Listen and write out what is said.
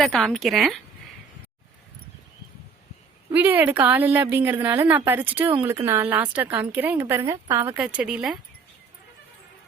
காமிக்கிறேன். வீடியோ எடுக்க ஆள் இல்லை அப்படிங்கிறதுனால நான் பறிச்சுட்டு உங்களுக்கு நான் லாஸ்ட்டாக காமிக்கிறேன். இங்கே பாருங்கள், பாவக்காய் செடியில்.